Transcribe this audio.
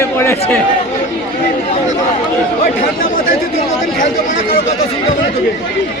পড়েছে। ওই ঠান্ডা মাথায় তুই তোর মতন খেলতে পারা, কারো কথা শুনতে হবে না তোকে।